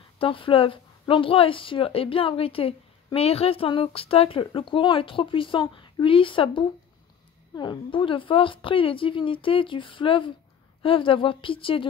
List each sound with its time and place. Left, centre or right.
0.2 s speech: left